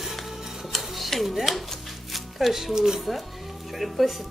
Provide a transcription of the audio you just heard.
Şimdi karışımımızı şöyle basit.